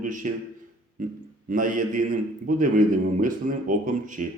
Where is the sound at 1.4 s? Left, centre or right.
Right.